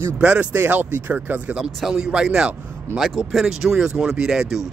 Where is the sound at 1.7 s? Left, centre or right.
Centre.